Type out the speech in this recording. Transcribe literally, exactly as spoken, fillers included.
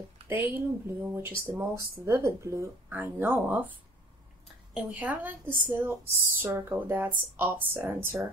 Phthalo blue, which is the most vivid blue I know of. And we have like this little circle that's off center.